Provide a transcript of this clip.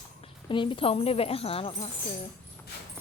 วันนี้พี่ทองไม่ได้แวะหาหรอกนะเธอ